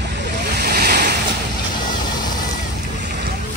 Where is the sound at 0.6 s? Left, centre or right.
Right.